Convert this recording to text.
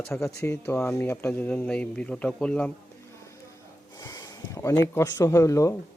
কাছাকাছি। তো আমি আপনাদের জন্য এই ভিডিওটা করলাম। অনেক কষ্ট হলো।